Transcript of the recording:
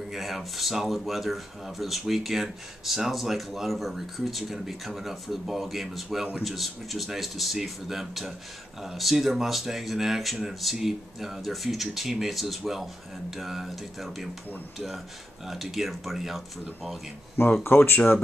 We're going to have solid weather for this weekend. Sounds like a lot of our recruits are going to be coming up for the ball game as well, which is nice to see for them to see their Mustangs in action and see their future teammates as well. And I think that'll be important to get everybody out for the ball game. Well, Coach.